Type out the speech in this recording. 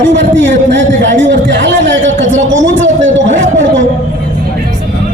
गाडीवरती येत नाही. ते गाडीवरती आला नाही का कचरा कोण उचलत नाही, तो घरात पडतो.